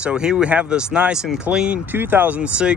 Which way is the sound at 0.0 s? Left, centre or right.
Centre.